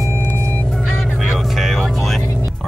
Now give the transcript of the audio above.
Be okay, hopefully.